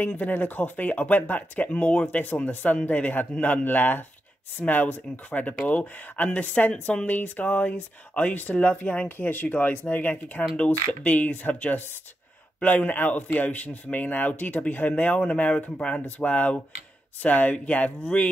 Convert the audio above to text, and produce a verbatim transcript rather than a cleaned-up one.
Vanilla coffee. I went back to get more of this on the Sunday. They had none left. Smells incredible. And the scents on these guys, I used to love Yankee, as you guys know, Yankee candles, but these have just blown out of the ocean for me now. D W Home, they are an American brand as well. So yeah, really.